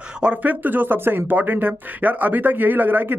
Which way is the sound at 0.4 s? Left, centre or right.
Right.